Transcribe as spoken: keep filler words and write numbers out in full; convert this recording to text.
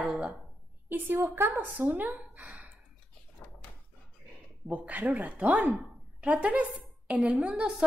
Duda. ¿Y si buscamos uno? ¿Buscar un ratón? Ratones en el mundo.